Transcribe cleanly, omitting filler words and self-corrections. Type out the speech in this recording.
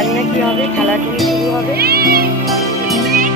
জানি না কি হবে, খেলা এখন শুরু হবে।